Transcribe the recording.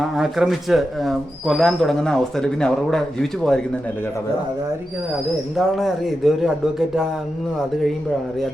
ആക്രമിച്ച് കൊല്ലാൻ തുടങ്ങുന്ന അവസ്ഥയിൽ പിന്നെ അവരുടെ കൂടെ ജീവിച്ചു പോകാതിരിക്കുന്നതന്നെയല്ലേ ചേട്ടാ? അതായിരിക്കണം. അത് എന്താണ് അറിയാം, ഇതൊരു അഡ്വക്കേറ്റ് ആണെന്ന് അത് കഴിയുമ്പോഴാണ് അറിയാം.